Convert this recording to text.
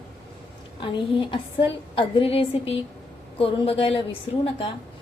आणि ही अस्सल आगरी रेसिपी करून बघायला विसरू नका.